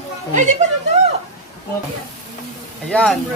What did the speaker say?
Ay, di pa luto! Ayan.